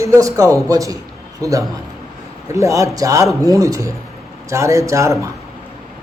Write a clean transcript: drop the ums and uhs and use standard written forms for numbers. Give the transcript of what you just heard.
દસકાઓ પછી સુદામાને. એટલે આ ચાર ગુણ છે, ચારે ચારમાં.